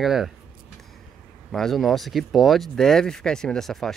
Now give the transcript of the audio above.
Galera? Mas o nosso aqui pode, deve ficar em cima dessa faixa.